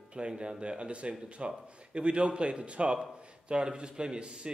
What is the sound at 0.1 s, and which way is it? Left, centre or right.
A man's voice, right.